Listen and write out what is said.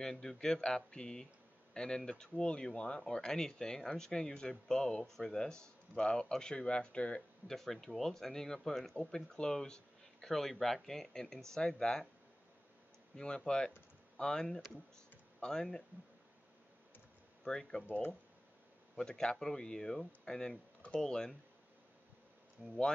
You're going to do give app P and then the tool you want or anything. I'm just going to use a bow for this, but I'll show you after different tools. And then you're going to put an open close curly bracket, and inside that you want to put unbreakable with a capital U, and then colon 1.